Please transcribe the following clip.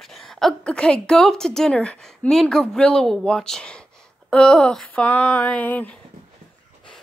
Okay, go up to dinner. Me and Gorilla will watch. Ugh, fine.